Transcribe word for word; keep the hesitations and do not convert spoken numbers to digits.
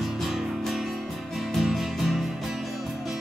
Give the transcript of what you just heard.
(no speech)